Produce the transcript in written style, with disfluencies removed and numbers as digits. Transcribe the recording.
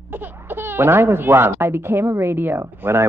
When I was one, I became a radio. When I